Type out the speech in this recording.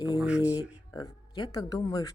И я так думаю,